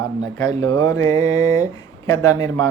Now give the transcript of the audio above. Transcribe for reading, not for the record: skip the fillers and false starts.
খাইলো রে, খেদানির মান।